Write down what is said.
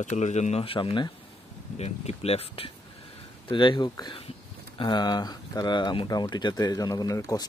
চলাচলের জন্য সামনে, কিপ লেফট। তো যাই হোক, তারা মোটামুটি যাতে জনগণের কষ্ট।